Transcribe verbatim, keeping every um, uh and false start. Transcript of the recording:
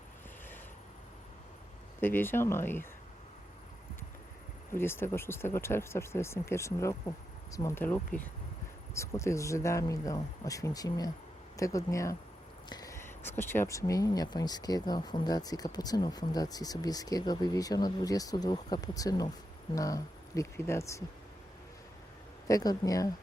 Wywieziono ich dwudziestego szóstego czerwca w czterdziestym pierwszym roku z Montelupich, skutych z Żydami do Oświęcimia. Tego dnia z Kościoła Przemienienia Pańskiego Fundacji Kapucynów Fundacji Sobieskiego wywieziono dwudziestu dwóch kapucynów na likwidację. Tego dnia.